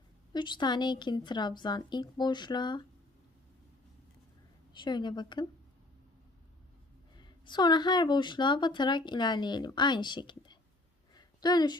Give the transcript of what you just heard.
3 tane ikili trabzan ilk boşluğa. Şöyle bakın. Sonra her boşluğa batarak ilerleyelim. Aynı şekilde. Dönüş.